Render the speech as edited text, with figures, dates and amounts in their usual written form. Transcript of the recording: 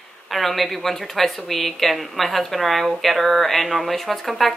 I don't know, maybe once or twice a week, and my husband or I will get her, and normally she wants to come back.